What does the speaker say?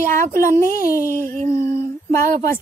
ఆకులన్నీ బాగా.